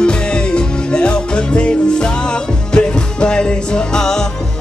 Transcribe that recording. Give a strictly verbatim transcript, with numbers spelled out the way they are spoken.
Mee. Elke tegenslag prik bij deze acht.